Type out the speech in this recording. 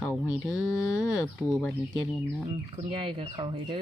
เข้าให้เด้อปู่บัดนี้เจริญเนาะ คุณยายก็เข้าให้เด้